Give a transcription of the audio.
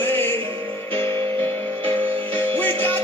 We got.